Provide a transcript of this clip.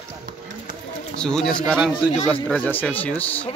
Suhunya sekarang 17 derajat Celcius.